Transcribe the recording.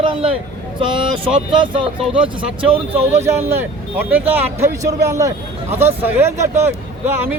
आणलाय, शॉपचा 1400, 700वरून 1400 आणलाय, हॉटेलचा 2800 रुपये आणलाय. आता सगळ्यांचा टॅक्स जर आम्ही.